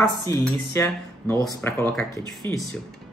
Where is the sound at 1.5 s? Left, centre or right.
Centre.